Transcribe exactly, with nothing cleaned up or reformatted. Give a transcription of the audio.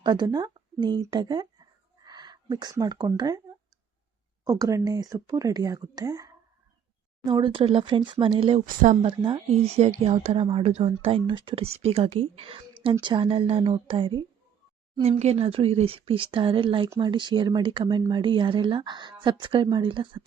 ಅದನ್ನು ನೀಟಾಗಿ ಮಿಕ್ಸ್ ಮಾಡಿಕೊಂಡ್ರೆ ಒಗ್ಗರಣೆ ಸೊಪ್ಪು ರೆಡಿಯಾಗುತ್ತೆ. ನೋಡಿದ್ರಲ್ಲ ಫ್ರೆಂಡ್ಸ್, ಮನೇಲೇ ಉಪ್ಪು ಸಾಂಬಾರನ್ನ ಈಸಿಯಾಗಿ ಯಾವ ಥರ ಮಾಡೋದು ಅಂತ. ಇನ್ನಷ್ಟು ರೆಸಿಪಿಗಾಗಿ ನನ್ನ ಚಾನಲ್ನ ನೋಡ್ತಾಯಿರಿ. ನಿಮಗೇನಾದರೂ ಈ ರೆಸಿಪಿ ಇಷ್ಟ ಆದರೆ ಲೈಕ್ ಮಾಡಿ, ಶೇರ್ ಮಾಡಿ, ಕಮೆಂಟ್ ಮಾಡಿ. ಯಾರೆಲ್ಲ ಸಬ್ಸ್ಕ್ರೈಬ್ ಮಾಡಿಲ್ಲ, ಸಬ್ಸ್ಕ್ರೈಬ್.